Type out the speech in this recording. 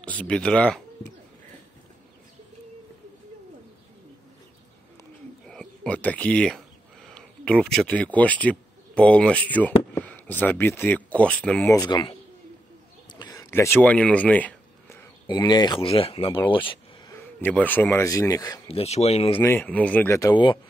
С бедра вот такие трубчатые кости, полностью забитые костным мозгом. Для чего они нужны? У меня их уже набралось небольшой морозильник. Для чего они нужны? Нужны для того,